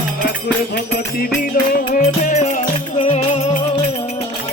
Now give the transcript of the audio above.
ঠাকুর ভকতি বিনোদ।